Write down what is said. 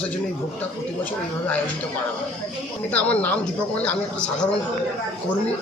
জন্য এই ভোগটা প্রতি বছর এইভাবে আয়োজিত করা হয়। এটা আমার নাম দীপক মালি, আমি একটা সাধারণ কর্মী।